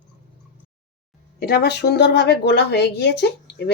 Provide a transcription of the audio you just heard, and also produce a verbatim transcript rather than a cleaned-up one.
এটা আমার সুন্দরভাবে গোলা হয়ে গিয়েছে। এবার।